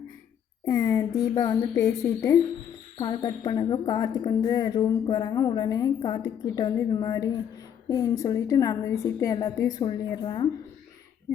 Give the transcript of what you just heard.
தீபா வந்து பேசிட்டு call cut பண்ணதும் கார்த்திக் வந்து ரூமுக்கு வராங்க. உடனே கார்த்திக் கிட்ட வந்து இது மாதிரி சொல்லிட்டு நடந்த விஷயத்தை எல்லாத்தையும் சொல்லிடுறான்.